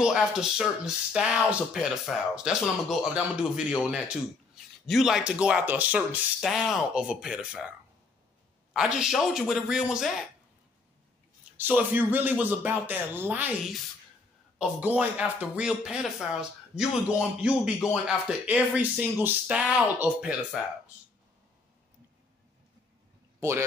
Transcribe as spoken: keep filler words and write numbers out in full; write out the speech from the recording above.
Go after certain styles of pedophiles. That's what I'm gonna go. I'm gonna do a video on that too. You like to go after a certain style of a pedophile. I just showed you where the real one's at. So if you really was about that life of going after real pedophiles, you would going, you would be going after every single style of pedophiles. Boy, that